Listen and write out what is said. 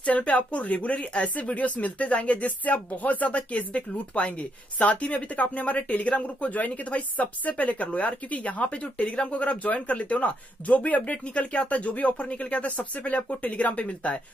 Channel पे आपको regularly ऐसे वीडियोस मिलते जाएंगे जिससे आप बहुत ज्यादा कैशबैक लूट पाएंगे। साथ ही में अभी तक आपने हमारे टेलीग्राम ग्रुप को ज्वाइन नहीं किया तो भाई सबसे पहले कर लो यार, क्योंकि यहाँ पे जो टेलीग्राम को अगर आप ज्वाइन कर लेते हो ना, जो भी अपडेट निकल के आता है, जो भी ऑफर निकल के आता है, सबसे पहले आपको टेलीग्राम पे मिलता है।